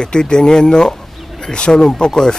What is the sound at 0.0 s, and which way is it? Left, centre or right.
Speech, left.